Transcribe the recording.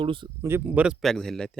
थोडंसं म्हणजे बरंच पॅक झालेलं आहे.